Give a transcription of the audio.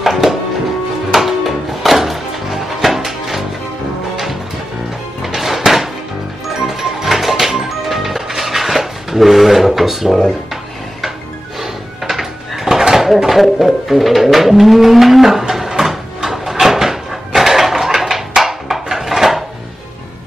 Jó, nagyon okos rólad. Na.